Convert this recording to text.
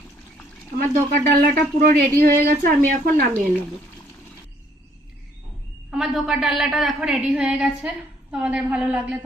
আমার ধোকার ডালনাটা পুরো রেডি হয়ে গেছে, আমি এখন নামিয়ে নেব। আমার ধোকার ডালনাটা দেখো রেডি হয়ে গেছে। তোমাদের ভালো লাগলে।